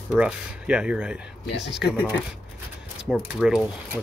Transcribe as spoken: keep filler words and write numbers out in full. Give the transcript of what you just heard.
Rough. Yeah, you're right. Yeah. Pieces coming off. It's more brittle.